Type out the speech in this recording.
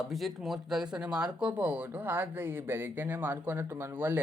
ಅಭಿಜಿತ್ ಮುಹೂರ್ತದಲ್ಲಿ ಸಹ ನೀವು ಮಾಡ್ಕೋಬಹುದು. ಆದರೆ ಈ ಬೆಳಿಗ್ಗೆನೆ ಮಾಡ್ಕೊಂಡ್ರೆ ತುಂಬಾ ಒಳ್ಳೆಯದು.